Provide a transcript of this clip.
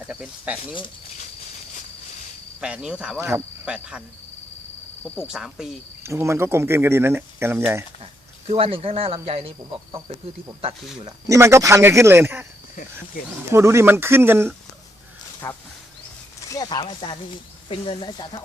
อาจจะเป็น8นิ้ว8นิ้วถามว่า ครับ 8,000ผมปลูก3 ปี โอ้โหมันก็กลมกลืนกันดีนะเนี่ยกับลำไย คือวันหนึ่งข้างหน้าลำไยนี่ผมบอกต้องเป็นพืชที่ผมตัดทิ้งอยู่แล้ว นี่มันก็พันกันขึ้นเลยนะโอ้ดูดิมันขึ้นกัน ครับ เนี่ยถามอาจารย์นี่เป็นเงินนะอาจารย์ถ้า